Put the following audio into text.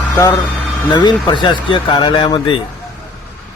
तर नवीन प्रशासकीय कार्यालयामध्ये.